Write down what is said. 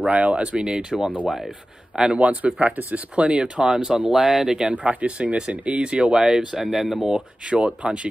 Rail as we need to on the wave. And once we've practiced this plenty of times on land, again, practicing this in easier waves and then the more short, punchy